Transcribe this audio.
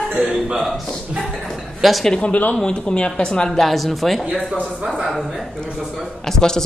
Eu acho que ele combinou muito com minha personalidade, não foi? E as costas vazadas, né? Você mostrou as costas? As costas.